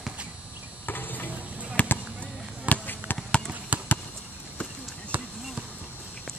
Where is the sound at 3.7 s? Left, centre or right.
Right.